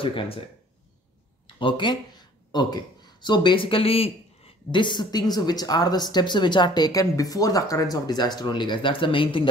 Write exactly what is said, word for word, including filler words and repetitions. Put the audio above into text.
You can say. Okay, okay. So basically, these things which are the steps which are taken before the occurrence of disaster only, guys. That's the main thing.